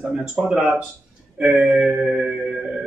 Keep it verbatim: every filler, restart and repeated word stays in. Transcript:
Metros quadrados. É...